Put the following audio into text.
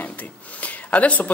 Adesso.